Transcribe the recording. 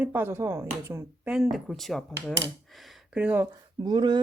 빠져서 이게 좀 빼는데 골치가 아파서요. 그래서 물은